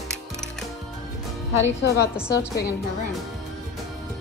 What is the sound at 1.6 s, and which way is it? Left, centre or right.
Speech, left.